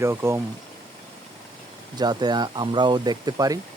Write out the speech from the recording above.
এরকম যাতে আমরাও দেখতে পারি।